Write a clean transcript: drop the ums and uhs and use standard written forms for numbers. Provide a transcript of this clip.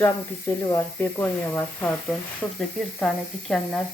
Cam güzeli var, begonya var pardon. Şurada bir tane dikenler.